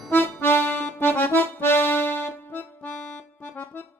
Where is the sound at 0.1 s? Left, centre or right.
Left.